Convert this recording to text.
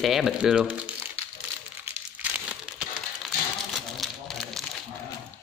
Xé bịch luôn.